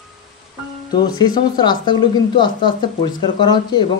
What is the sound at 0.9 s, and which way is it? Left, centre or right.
A woman's voice, centre.